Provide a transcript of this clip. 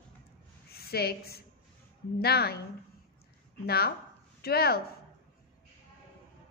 6, 9, now 12.